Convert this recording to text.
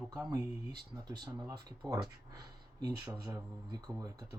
Руками і їсть на той самій лавці поруч. Інша вже вікової категорії.